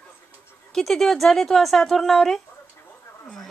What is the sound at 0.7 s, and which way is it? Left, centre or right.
Speech, centre.